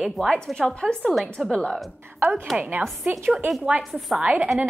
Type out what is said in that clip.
Egg whites, which I'll post a link to below. Okay, now set your egg whites aside and in